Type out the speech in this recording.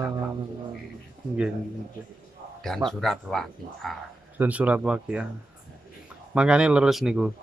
Nggih. Dan surat Waqiah. Dan surat Waqiah. Makanya leres niku.